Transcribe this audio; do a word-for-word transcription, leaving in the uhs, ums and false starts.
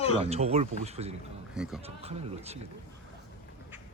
아니. 저걸 보고 싶어지니까 그러니까. 저 카메라를 놓치게 돼.